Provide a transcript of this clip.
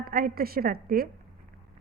आहे तशी राहते.